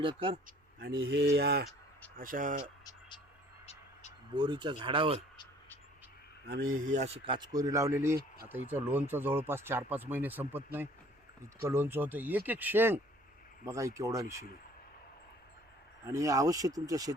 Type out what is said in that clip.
Acre. आणि हे या अशा बोरीच्या झाडावर आम्ही ही अशी काचकोरी लावलेली आहे. आता हिचं लोणचं जवळपास 4-5 महिने संपत नाही, इतकं लोणचं होतं. एक एक शेंग बघा, ही केवढा शेंग. आणि हे अवश्य तुमच्या शेत.